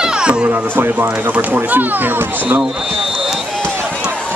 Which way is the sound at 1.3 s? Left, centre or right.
Right.